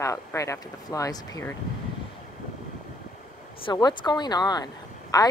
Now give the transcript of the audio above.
Out right after the flies appeared. So what's going on? I